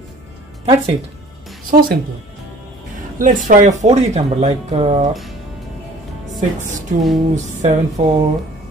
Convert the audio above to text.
That's it. So simple. Let's try a 4-digit number like 6274.